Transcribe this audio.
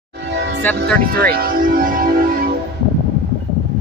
7:33.